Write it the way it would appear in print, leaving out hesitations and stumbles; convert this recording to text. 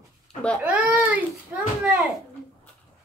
But Ugh, you spilling it.